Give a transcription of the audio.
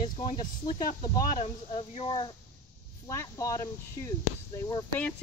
Is going to slick up the bottoms of your flat-bottomed shoes. They were fancy.